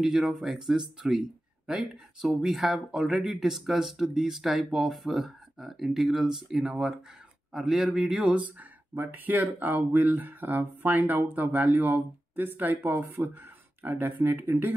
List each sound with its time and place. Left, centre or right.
0.0 s speech: centre
8.5 s speech: right